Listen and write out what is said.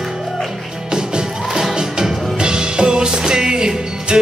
Posté.